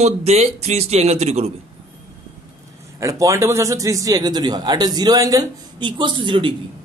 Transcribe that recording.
মধ্যে 360 অ্যাঙ্গেল তৈরি করবে। একটা পয়েন্টের মধ্যে সবসময় 360 অ্যাঙ্গেল তৈরি হয়। আর একটা zero angle equals to 0 degree.